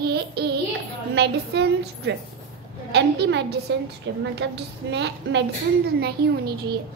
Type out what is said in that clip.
ये एक medicine strip, empty medicine strip, मतलब जिसमें मेडिसिन नहीं होनी चाहिए।